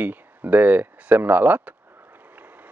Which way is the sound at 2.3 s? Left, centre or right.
Right.